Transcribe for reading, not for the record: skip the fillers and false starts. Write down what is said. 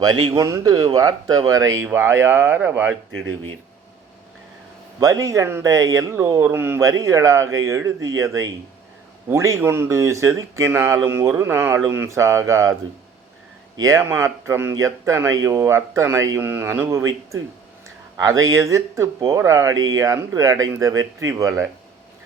வலிகொண்டு வார்த்தவரை வாயார வாழ்த்திடுவீர். வலி கண்ட எல்லோரும் வரிகளாக எழுதியதை உளி கொண்டு செதுக்கினாலும் ஒரு நாளும் சாகாது. ஏமாற்றம் எத்தனையோ அத்தனையும் அனுபவித்து அதை எதிர்த்து போராடி அன்று அடைந்த வெற்றி பல.